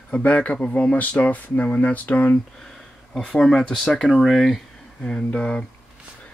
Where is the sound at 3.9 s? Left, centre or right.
Centre.